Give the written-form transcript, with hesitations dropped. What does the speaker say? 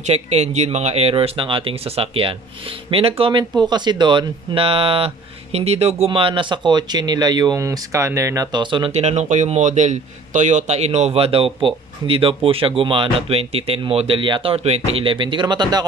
Check engine, mga errors ng ating sasakyan. May nag-comment po kasi doon na hindi daw gumana sa kotse nila yung scanner na to. So nung tinanong ko yung model, Toyota Innova daw po. Hindi daw po siya gumana, 2010 model yata or 2011. Hindi ko na matanda.